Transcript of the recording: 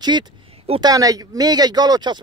Kicsit, utána még egy galocs, azt.